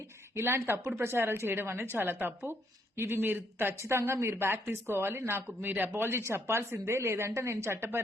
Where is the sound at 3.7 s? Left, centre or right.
Right.